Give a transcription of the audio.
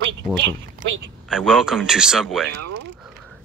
Welcome. I welcome to Subway.